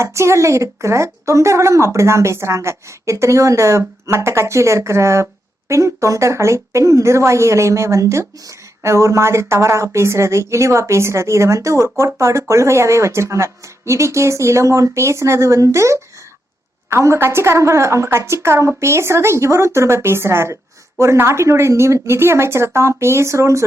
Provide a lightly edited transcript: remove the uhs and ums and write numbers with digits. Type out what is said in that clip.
கட்சிகள்ல இருக்கிற தொண்டர்களும் அப்படிதான் பேசுறாங்க. எத்தனையோ அந்த மற்ற கட்சியில இருக்கிற பெண் தொண்டர்களை, பெண் நிர்வாகிகளையுமே வந்து ஒரு மாதிரி தவறாக பேசுறது, இழிவா பேசுறது, இதை வந்து ஒரு கோட்பாடு கொள்கையாவே வச்சிருக்காங்க. EVKS Elangovan பேசுனது வந்து அவங்க கட்சிக்காரங்க பேசுறதை இவரும் திரும்ப பேசுறாரு. ஒரு நாட்டினுடைய நிதி அமைச்சரை தான் பேசுறோம்னு.